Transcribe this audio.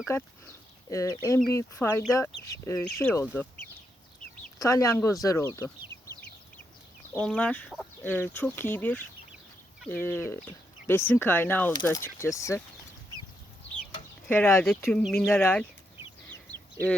Fakat en büyük fayda şey oldu. Salyangozlar oldu. Onlar çok iyi bir besin kaynağı oldu açıkçası. Herhalde tüm mineral